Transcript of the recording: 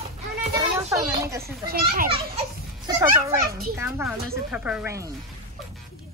刚刚放的那个是什么？是 Purple Rain。刚刚放的那是 Purple Rain。